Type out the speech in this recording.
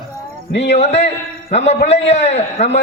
நீங்க வந்து நம்ம பிள்ளைங்க நம்ம.